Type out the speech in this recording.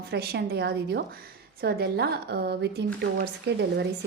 Fresh ಅಂತ ಯಾವುದಿದೆಯೋ, so ಅದೆಲ್ಲ within 2 ಅವರ್ಸ್ಗೆ delivery.